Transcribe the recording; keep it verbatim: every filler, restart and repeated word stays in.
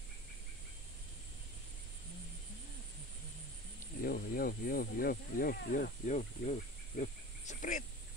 Yo, yo, yo, yo, yo, yo, yo, yo, yo. Sprint.